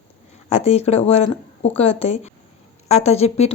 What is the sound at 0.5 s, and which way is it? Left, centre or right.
A woman's voice, left.